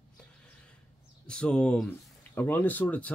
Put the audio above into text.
So around this sort of